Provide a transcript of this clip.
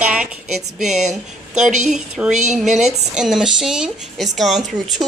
Back, it's been 33 minutes in the machine. It's gone through two.